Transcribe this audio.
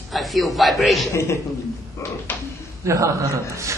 I feel vibration.